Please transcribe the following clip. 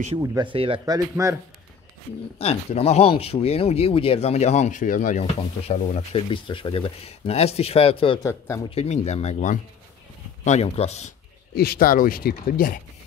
Is úgy beszélek velük, mert nem tudom, a hangsúly, én úgy érzem, hogy a hangsúly az nagyon fontos a lónak, sőt biztos vagyok. Na ezt is feltöltöttem, úgyhogy minden megvan. Nagyon klassz. Istáló is tipptop, gyere!